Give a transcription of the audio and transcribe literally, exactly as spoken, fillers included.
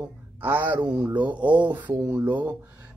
Arun lo, Ofun lo.